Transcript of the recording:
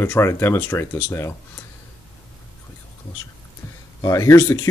To try to demonstrate this now. Closer. Here's the